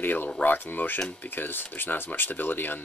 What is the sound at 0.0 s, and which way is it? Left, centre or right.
Speech, left.